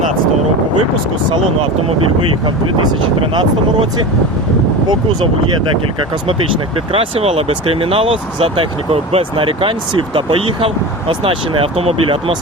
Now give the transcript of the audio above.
Року випуску. З салону автомобіль виїхав у 2013 році. По кузову є декілька косметичних підкрасів, але без криміналу. За технікою без нарікань, сів та поїхав. Оснащений автомобіль.